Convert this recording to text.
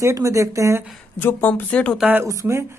Set में देखते हैं, जो पंप सेट होता है उसमें।